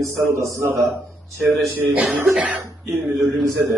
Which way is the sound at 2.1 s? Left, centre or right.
Centre.